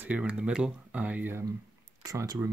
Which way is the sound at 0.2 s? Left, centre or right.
Right.